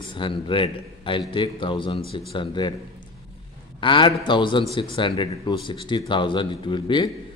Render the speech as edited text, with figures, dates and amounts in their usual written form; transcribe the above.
I'll take 1600. Add 1600 to 60,000, it will be